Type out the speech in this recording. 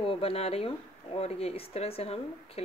वो बना रही हूँ। और ये इस तरह से हम।